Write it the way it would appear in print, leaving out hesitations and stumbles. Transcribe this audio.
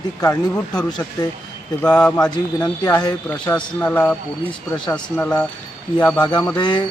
ती कारणीभूत ठरू शकते. तेव्हा माझी विनंती आहे प्रशासनाला, पोलीस प्रशासनाला की या भागामध्ये.